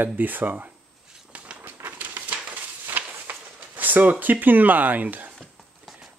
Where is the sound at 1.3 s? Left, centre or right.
Right.